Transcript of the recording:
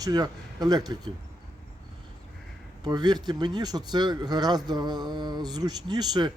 Електрики. Повірте мені, що це гораздо зручніше.